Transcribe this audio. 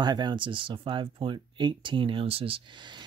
ounces, so 5.18 ounces.